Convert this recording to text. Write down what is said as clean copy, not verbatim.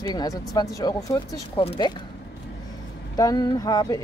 Deswegen also 20,40 € kommen weg. Dann habe